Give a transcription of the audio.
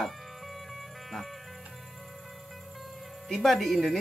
Nah, tiba di Indonesia.